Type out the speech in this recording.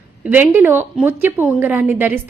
వెండిలో ముత్యపు ఉంగరాన్ని ధరిస్తే.